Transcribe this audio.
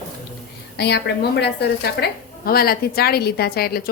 અહીંયા આપણે મમરા સરસ આપણે હવાલાથી ચાળી લીધા છે, એટલે.